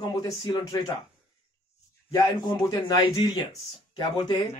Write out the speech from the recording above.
हम बोलते हैं सीलेंट्रेटा, या इनको हम बोलते हैं नाइडीरियंस। क्या बोलते हैं?